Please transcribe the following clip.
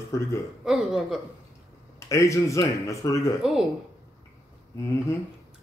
Pretty good. Oh, really good. Asian Zing, that's pretty good. Ooh. Mm-hmm.